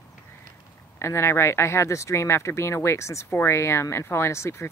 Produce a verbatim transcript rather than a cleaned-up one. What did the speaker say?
And then I write, I had this dream after being awake since four A M and falling asleep for